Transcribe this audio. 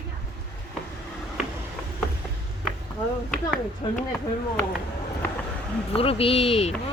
아유, 세상에 젊네 젊어. 무릎이.